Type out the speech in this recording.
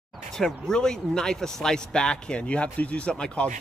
To really knife a slice backhand, you have to do something I call